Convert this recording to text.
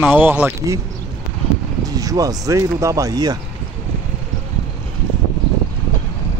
Na orla aqui de Juazeiro da Bahia.